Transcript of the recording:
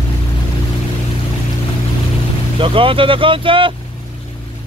Do końca, do końca!